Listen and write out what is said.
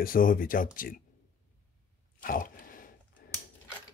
有时候会比较紧。好。